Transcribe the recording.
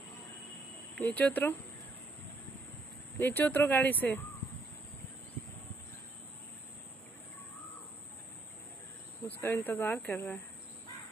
नीचे उतरो, नीचे उतरो गाड़ी से। उसका इंतजार कर रहा है।